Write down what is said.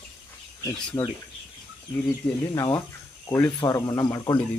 Friends ನೋಡಿ, ಈ ರೀತಿಯಲ್ಲಿ ನಾವು ಕೋಳಿ ಫಾರಮನ್ನು ಮಾಡ್ಕೊಂಡಿದ್ದೀವಿ.